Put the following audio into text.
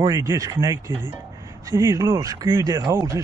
Already disconnected it. See these little screw that holds this